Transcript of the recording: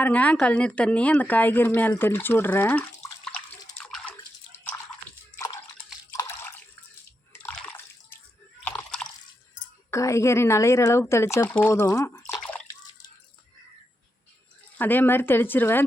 பாருங்க, கழுநீர் தண்ணி அந்த காய்கறி மேலே தெளித்து விட்றேன். காய்கறி நனையிற அளவுக்கு தெளித்தா போதும். அதே மாதிரி தெளிச்சிருவேன்.